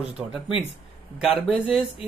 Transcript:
জোঁথৰ। That means garbages.